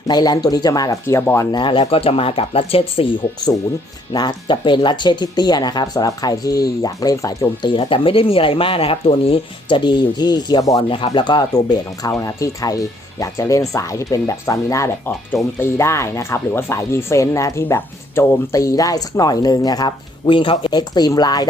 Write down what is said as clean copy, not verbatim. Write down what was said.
ในแลนตัวนี้จะมากับเกียร์บอลนะ แล้วก็จะมากับ ratchet 460 นะ จะเป็น ratchet ที่เตี้ยนะครับสำหรับใครที่อยากเล่นสายโจมตีนะ แต่ไม่ได้มีอะไรมากนะครับ ตัวนี้จะดีอยู่ที่เกียร์บอลนะครับ แล้วก็ตัว base ของเขานะที่ใครอยากจะเล่นสายที่เป็นแบบ stamina แบบออกโจมตีได้นะครับ หรือว่าสาย defense นะที่แบบโจมตีได้สักหน่อยหนึ่งนะครับ วิ่งเข้า Extreme Line.